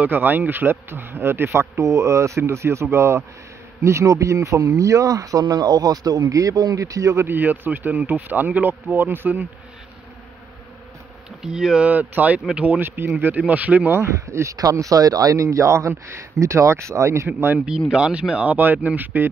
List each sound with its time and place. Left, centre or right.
0.0 s speech: right
5.4 s speech: right
7.2 s speech: right
11.4 s speech: centre
11.9 s speech: right
12.8 s speech: right
14.1 s speech: right
17.6 s speech: centre; by 19.2 s right